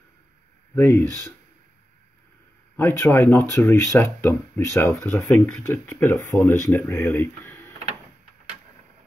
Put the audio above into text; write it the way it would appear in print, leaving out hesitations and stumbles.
These. I try not to reset them myself because I think it's a bit of fun, isn't it, really?